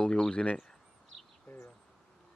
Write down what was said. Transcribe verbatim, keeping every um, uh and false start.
Using it. Yeah.